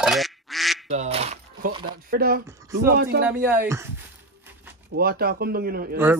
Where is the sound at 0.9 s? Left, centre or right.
Centre.